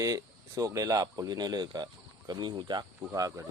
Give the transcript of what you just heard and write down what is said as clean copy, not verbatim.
โชคได้ลาภบ่หรือแนวเลิกก็มีฮู้จักผู้ข้าก็ดี